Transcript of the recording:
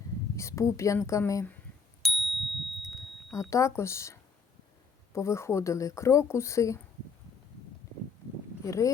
Із пуп'янками. А також повиходили крокуси.